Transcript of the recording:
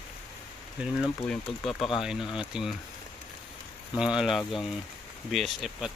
Ganun lang po yung pagpapakain ng ating mga alagang BSF at